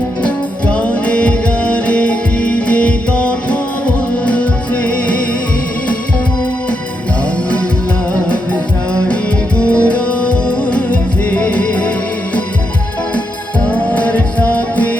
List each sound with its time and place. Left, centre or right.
0.2 s music: centre
8.1 s music: centre
13.7 s music: left